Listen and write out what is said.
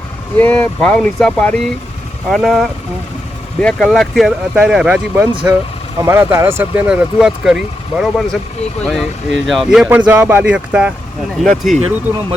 એ ભાવ નીચા પાડી અને 2 કલાકથી અત્યારે હરાજી બંધ છે. અમારા ધારાસભ્યને રજૂઆત કરી, બરોબર છે, એ પણ જવાબ આલી શકતા નથી. ખેડૂતોનો.